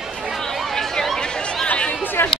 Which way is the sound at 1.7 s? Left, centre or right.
Left.